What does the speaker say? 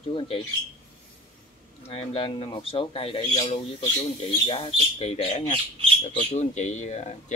Chú anh chị, nay em lên một số cây để giao lưu với cô chú anh chị, giá cực kỳ rẻ nha. Rồi cô chú anh chị.